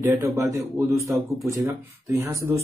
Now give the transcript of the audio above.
Date of birth है वो दोस्तों आपको पूछेगा। तो यहाँ से दोस्तों।